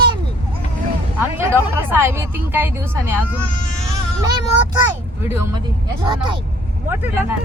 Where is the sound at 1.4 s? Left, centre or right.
Centre.